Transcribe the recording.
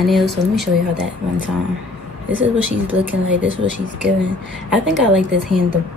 Nails, so let me show you how that one time. This is what she's looking like. This is what she's giving. I think I like this hand the